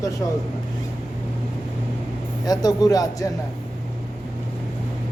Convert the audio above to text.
সহজ না, এত গুড়া না।